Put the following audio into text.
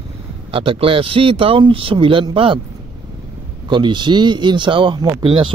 Ada Classy tahun 94. Kondisi insya Allah mobilnya.